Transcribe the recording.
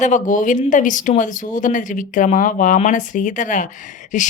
Govinda Vishnu Madhusudana Trivikrama Vamana Sridhara.